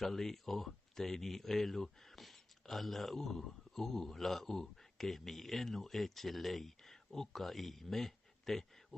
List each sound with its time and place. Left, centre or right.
0.0 s speech: centre